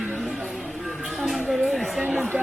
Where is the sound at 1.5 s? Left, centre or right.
Centre.